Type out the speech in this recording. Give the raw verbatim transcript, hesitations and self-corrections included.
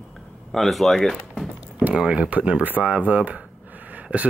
I just like it. I like to put number five up. This